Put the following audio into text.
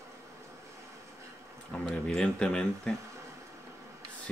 Hombre, evidentemente,